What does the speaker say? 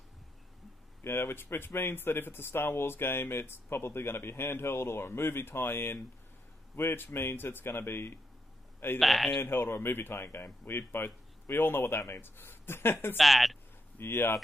Yeah, which means that if it's a Star Wars game, it's probably going to be handheld or a movie tie-in, which means it's going to be either a handheld or a movie tie-in game. We all know what that means. Bad. Yeah.